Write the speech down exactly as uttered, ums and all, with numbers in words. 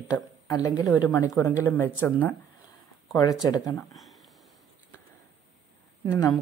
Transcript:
കിട്ടും. അല്ലെങ്കിൽ ഒരു മണിക്കൂറെങ്കിലും വെച്ചൊന്ന് കുഴച്ചെടുക്കണം. ഇനി നമുക്ക്.